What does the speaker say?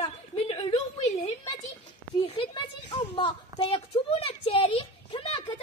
من علو الهمة في خدمة الأمة، فيكتبون التاريخ كما كتب.